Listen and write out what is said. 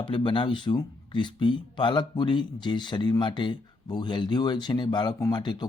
આપણે બનાવીશું ક્રિસ્પી પાલકપુરી, જે શરીર માટે બહુ હેલ્ધી હોય છે ને બાળકો માટે તો.